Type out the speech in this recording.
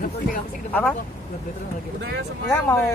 Apa? Enggak mau.